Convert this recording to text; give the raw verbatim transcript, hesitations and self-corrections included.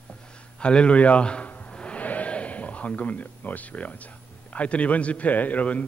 할렐루야. 뭐 헌금 놓으시고요. 자, 하여튼 이번 집회 여러분.